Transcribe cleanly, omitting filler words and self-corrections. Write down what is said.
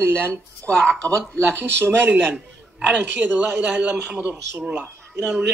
Ku ah caqabad, laakiin Somaliland calankeeda laa ilaaha illa Maxamedun rasuulullah inaanu.